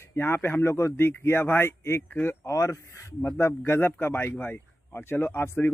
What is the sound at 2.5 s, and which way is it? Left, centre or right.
Speech, left.